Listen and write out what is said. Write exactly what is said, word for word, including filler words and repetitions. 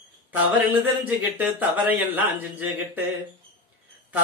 தவறுன்னு தெரிஞ்சுக்கிட்டு தவறையெல்லாம் செஞ்சுக்கிட்டு.